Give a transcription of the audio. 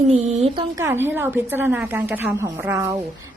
นี้ต้องการให้เราพิจารณาการกระทำของเรา